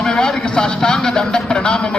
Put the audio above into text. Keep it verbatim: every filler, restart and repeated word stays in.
వారికి సాష్టాంగ దండ ప్రణామములు.